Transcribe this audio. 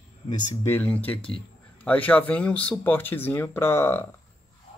Nesse Beelink aqui. Aí já vem o suportezinho para.